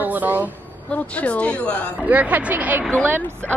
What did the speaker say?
A little chill. We are catching a glimpse of